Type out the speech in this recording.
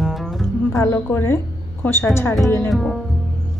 ভালো করে খোসা ছাড়িয়ে নেব।